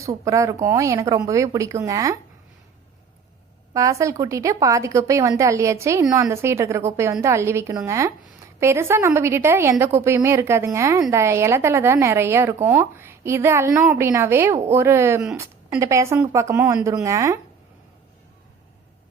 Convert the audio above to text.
சூப்பராக இருக்கும். எனக்கு ரொம்பவே பிடிக்குங்க. வாசல் கூட்டிட்டு பாதி குப்பையை வந்து அள்ளியாச்சு. இன்னும் அந்த சைடு இருக்கிற குப்பையை வந்து அள்ளி வைக்கணுங்க. பெருசாக நம்ம விட்டுட்ட எந்த குப்பையுமே இருக்காதுங்க. இந்த இலத்தலை தான் நிறையா இருக்கும். இது அள்ளணும் அப்படின்னாவே ஒரு இந்த பேசனுக்கு பக்கமாக வந்துருங்க.